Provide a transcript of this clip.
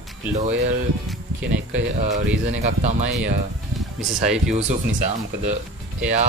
Loyal කියන එක reason එකක් තමයි මිස්ටර් සයිෆ් යූසුෆ් නිසා. මොකද එයා.